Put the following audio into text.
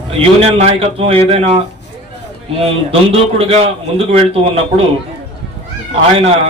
Union నాయకత్వం ఏదైనా దుందూకుడుగా ముందుకు వెళ్తూ ఉన్నప్పుడు ఆయన.